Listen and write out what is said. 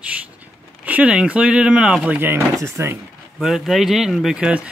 Should have included a Monopoly game with this thing, but they didn't because